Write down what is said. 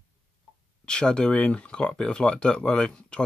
Shadowing, quite a bit of like dirt where they've tried.